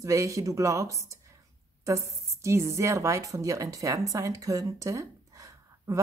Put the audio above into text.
Welche du glaubst, dass diese sehr weit von dir entfernt sein könnte.